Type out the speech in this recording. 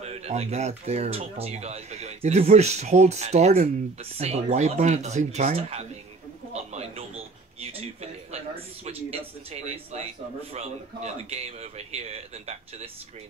On that there, hold on. You have to push hold start and the Y button at the same time. On my normal YouTube video, I can switch instantaneously from the game over here and then back to this screen.